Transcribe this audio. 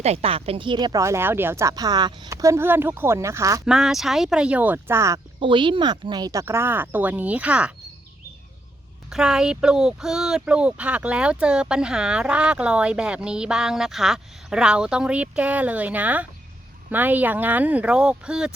แต่ตากเป็นที่เรียบร้อยแล้ว เดี๋ยวจะพาเพื่อนๆทุกคนนะคะ มาใช้ประโยชน์จากปุ๋ยหมักในตะกร้าตัวนี้ค่ะ ใครปลูกพืชปลูกผักแล้วเจอปัญหารากลอยแบบนี้บ้างนะคะ เราต้องรีบแก้เลยนะ ไม่อย่างนั้นโรคพืช